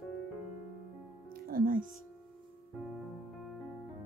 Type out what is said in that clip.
Kind of nice.